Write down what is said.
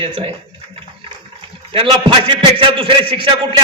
आहे. त्यांना फाशीपेक्षा दुसरी शिक्षा कुठल्या?